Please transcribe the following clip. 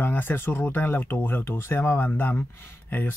Van a hacer su ruta en el autobús. El autobús se llama Van Damme. Ellos